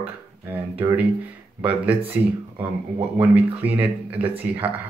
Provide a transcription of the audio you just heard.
And dirty, but let's see when we clean it, let's see how